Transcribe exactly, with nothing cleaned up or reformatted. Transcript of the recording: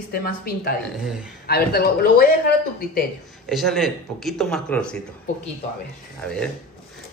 Esté más pintadito. Eh. A ver, te lo, lo voy a dejar a tu criterio. Échale poquito más colorcito. Poquito, a ver. A ver.